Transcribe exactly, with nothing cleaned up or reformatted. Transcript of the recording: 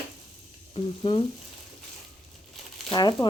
താഴെ.